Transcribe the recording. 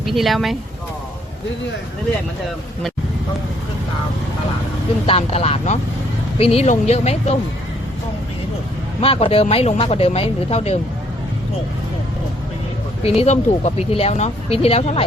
ปีที่แล้วไหม ก็เรื่อยๆเรื่อยๆเหมือนเดิม ต้องขึ้นตามตลาดครับ ขึ้นตามตลาดเนาะปีนี้ลงเยอะไหมส้ม ส้มปีนี้ถูก มากกว่าเดิมไหมลงมากกว่าเดิมไหมหรือเท่าเดิม ถูกถูกถูกปีนี้ ปีนี้ส้มถูกกว่าปีที่แล้วเนาะปีที่แล้วเท่าไหร่